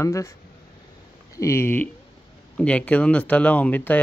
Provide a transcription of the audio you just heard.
Grandes. Y aquí es donde está la bombita.